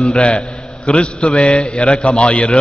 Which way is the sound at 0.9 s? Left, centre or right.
Left.